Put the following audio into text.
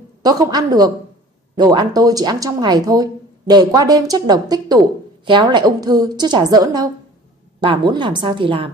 Tôi không ăn được. Đồ ăn tôi chỉ ăn trong ngày thôi. Để qua đêm chất độc tích tụ, khéo lại ung thư chứ chả giỡn đâu. Bà muốn làm sao thì làm.